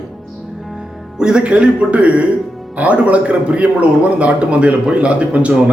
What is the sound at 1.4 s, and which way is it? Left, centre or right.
A man's voice, right.